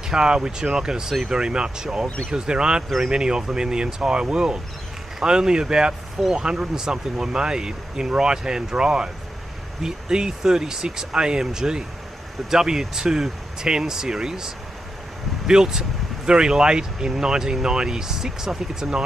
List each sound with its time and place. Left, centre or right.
0.1 s speech: centre